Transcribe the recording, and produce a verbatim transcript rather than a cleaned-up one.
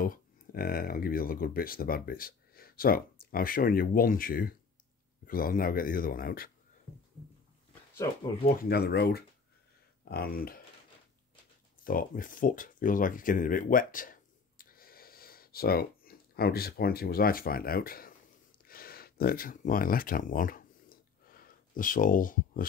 Uh, I'll give you all the good bits and the bad bits. So I was showing you one shoe because I'll now get the other one out. So I was walking down the road and thought my foot feels like it's getting a bit wet. So how disappointing was I to find out that my left hand one, the sole has